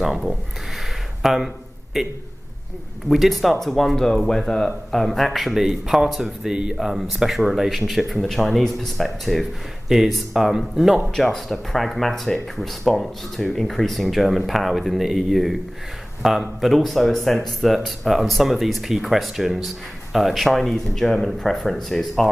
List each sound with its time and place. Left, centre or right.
0.0 s a man's voice: centre
6.5 s a man's voice: centre